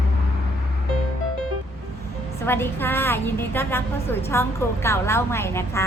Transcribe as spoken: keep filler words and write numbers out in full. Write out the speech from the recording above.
สวัสดีค่ะ ยินดีต้อนรับเข้าสู่ช่องครูเก่าเล่าใหม่นะคะ